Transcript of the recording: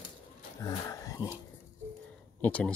Nah, ini jenis.